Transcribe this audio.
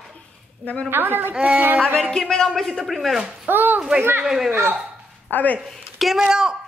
Dame un besito. A ver, ¿quién me da un besito primero? Oh, wait, wait, wait, wait, wait. A ver, ¿quién me da?